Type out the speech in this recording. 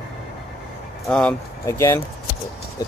Again,